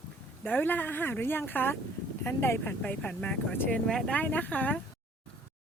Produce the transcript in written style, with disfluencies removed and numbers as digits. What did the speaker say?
ได้เวลาอาหารหรือยังคะ ท่านใดผ่านไปผ่านมาขอเชิญแวะได้นะคะ